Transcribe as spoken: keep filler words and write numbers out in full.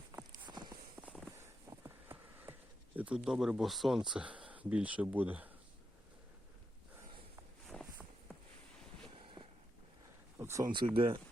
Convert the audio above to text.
І тут добре, бо сонце більше буде. От сонце йде.